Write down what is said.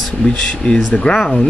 which is the ground.